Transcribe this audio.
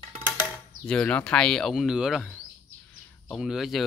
Giờ nó thay ống nứa rồi. Ống nứa giờ.